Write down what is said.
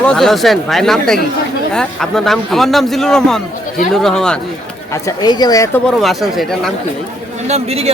ভালো আছেন ভাইয়ের নামটা কি? হ্যাঁ? আপনার নাম কি? আমার নাম জিল্লুর রহমান। জিল্লুর রহমান। আচ্ছা, এই যে এত বড় মাছ আছে, এটার নাম কি ভাই? এর নাম।